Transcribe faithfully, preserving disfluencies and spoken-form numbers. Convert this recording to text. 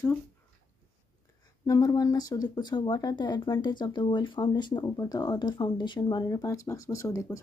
Number वानमा सोधेको छ, "What are the advantage of the well foundation over the other foundation?" भनेर पाँच मार्क्समा सोधेको छ।